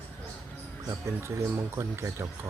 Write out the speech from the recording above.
เพื่อเป็นสิริมงคลแก่เจ้าข